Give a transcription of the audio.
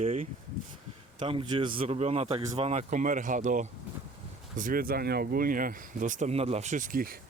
Tam, gdzie jest zrobiona tak zwana komercha do zwiedzania ogólnie, dostępna dla wszystkich.